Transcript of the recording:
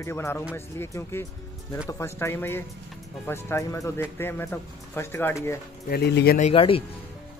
Video बना रहा हूँ मैं इसलिए क्योंकि मेरा तो फर्स्ट टाइम है ये, और फर्स्ट टाइम है तो देखते हैं। मैं तो फर्स्ट गाड़ी है, पहली ली है नई गाड़ी।